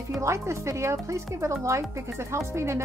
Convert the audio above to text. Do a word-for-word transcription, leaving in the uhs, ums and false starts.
If you like this video, please give it a like because it helps me to know.